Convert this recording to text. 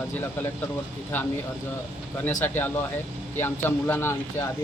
जिल्हा कलेक्टरवर इथं आम्ही अर्ज करण्यासाठी आलो आहे की आमच्या मुलांना, आमच्या.